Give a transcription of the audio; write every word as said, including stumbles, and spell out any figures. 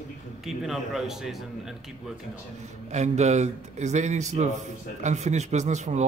Keep in our process and, and keep working hard. And uh, is there any sort of unfinished business from last?